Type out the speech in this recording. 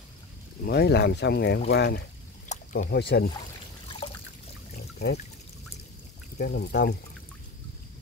Mới làm xong ngày hôm qua nè, còn hơi sình. Thép cái lòng tông.